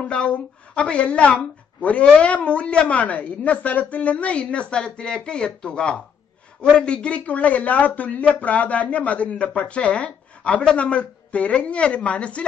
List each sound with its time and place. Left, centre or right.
0.0 s a woman's voice: left